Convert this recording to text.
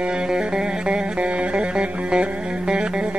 (no speech)